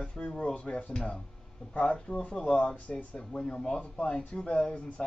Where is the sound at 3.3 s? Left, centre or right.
Centre.